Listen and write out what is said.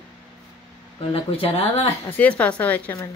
Con la cucharada. Así despasado, échamelo.